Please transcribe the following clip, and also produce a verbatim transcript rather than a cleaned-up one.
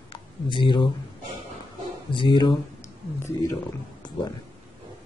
Zero zero zero one.